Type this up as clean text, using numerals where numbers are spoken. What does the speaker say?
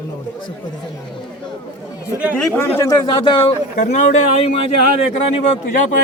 दीप रामचंद्र जाधव, कर्नावडे. आई माझे हा लेकरांनी बघ तुझ्या पाय.